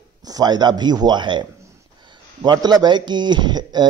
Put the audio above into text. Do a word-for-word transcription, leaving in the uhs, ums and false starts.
फायदा भी हुआ है। गौरतलब है कि।